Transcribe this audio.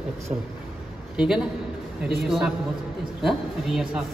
Axle, ठीक है ना। इसको रियर शाफ्ट बोल सकते हैं? हाँ? Rear shaft.